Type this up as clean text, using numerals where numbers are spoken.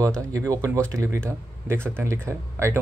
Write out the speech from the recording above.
हुआ था। ये भी open box delivery था, देख सकते हैं लिखा है आइटम।